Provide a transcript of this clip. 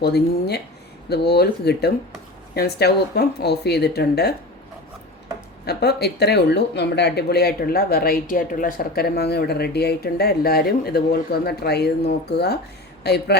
പൊതിഞ്ഞ് ഇതുപോലെ കിട്ടും. ഞാൻ സ്റ്റൗ ഇപ്പം ഓഫ് ചെയ്തിട്ടുണ്ട്. അപ്പോൾ ഇത്രയേ ഉള്ളൂ, നമ്മുടെ അടിപൊളിയായിട്ടുള്ള വെറൈറ്റി ആയിട്ടുള്ള ശർക്കര മാങ്ങ ഇവിടെ റെഡി ആയിട്ടുണ്ട്. എല്ലാവരും ഇതുപോലൊക്കെ ഒന്ന് ട്രൈ ചെയ്ത് നോക്കുക. അഭിപ്രായം.